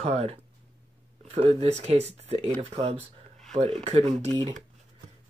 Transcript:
Card. For this case, it's the Eight of Clubs, but it could indeed